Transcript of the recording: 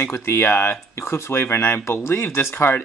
With the Eclipse Wyvern, and I believe this card